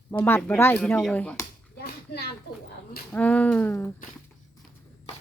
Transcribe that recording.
บ่มัดบ่ได้พี่น้องเอ้ย ย่านน้ำท่วม เออ